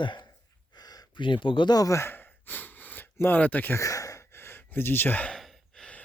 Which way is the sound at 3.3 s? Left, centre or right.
Left.